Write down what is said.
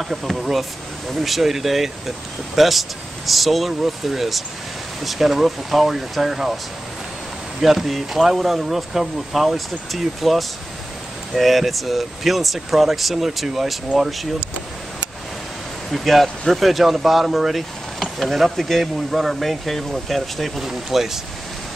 Mock-up of a roof. We're going to show you today the best solar roof there is. This kind of roof will power your entire house. You've got the plywood on the roof covered with Polystick TU Plus, and it's a peel and stick product similar to Ice and Water Shield. We've got drip edge on the bottom already, and then up the gable we run our main cable and kind of stapled it in place.